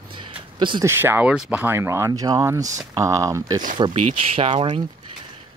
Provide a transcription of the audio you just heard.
This is the showers behind Ron Jon's. It's for beach showering.